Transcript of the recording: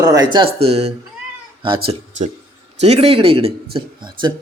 राहायचं असतं. हा, चल चल चल, इकडे इकडे इकडे चल. हा, चल.